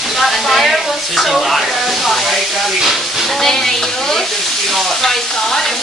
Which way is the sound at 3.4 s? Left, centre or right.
Centre.